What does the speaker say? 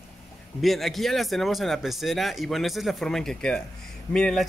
Bien, aquí ya las tenemos en la pecera y bueno, esta es la forma en que queda. Miren, la